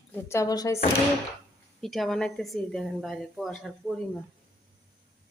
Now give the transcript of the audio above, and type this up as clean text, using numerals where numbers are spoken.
দুধ চা বসাইছি, পিঠা বানাইতেছি। দেখেন বাইরে কুয়াশার পরিমাণ।